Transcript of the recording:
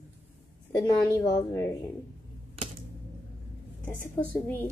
The non-evolved version. That's supposed to be.